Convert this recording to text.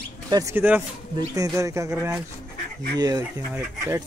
Pets की तरफ, देखते हैं इधर क्या कर रहे हैं आज। ये देखिए हमारे पेट्स।